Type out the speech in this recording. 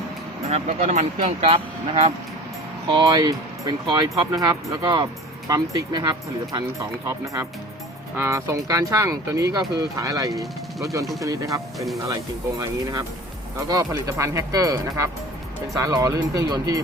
นะครับ แล้วก็น้ำมันเครื่องกราฟนะครับ คอยเป็นคอยท็อปนะครับ แล้วก็ปั๊มติ๊กนะครับ ผลิตภัณฑ์ของท็อปนะครับ ส่งการช่างตัวนี้ก็คือขายอะไหล่รถยนต์ทุกชนิดนะครับ เป็นอะไหล่ชิงกงอะไรอย่างนี้นะครับ แล้วก็ผลิตภัณฑ์แฮกเกอร์นะครับ เป็นสารหล่อลื่นเครื่องยนต์ที่